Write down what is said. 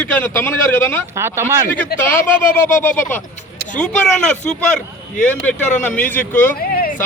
ఆయన తమన్ గారు కదన్నా? తమన్. ఆయనకి బాబా సూపర్ అన్న, సూపర్. ఏం పెట్టారన్న మ్యూజిక్.